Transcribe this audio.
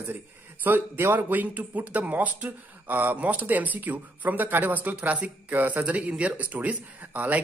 So they are going to put the most of the MCQ from the cardiovascular thoracic surgery in their stories, like.